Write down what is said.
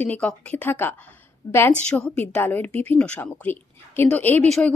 শ্রেণীকক্ষে থাকা বেঞ্চ সহ বিদ্যালয়ের বিভিন্ন সামগ্রী। কিন্তু এই বিষয়গুলো।